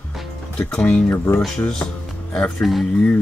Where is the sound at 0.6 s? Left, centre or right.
Centre.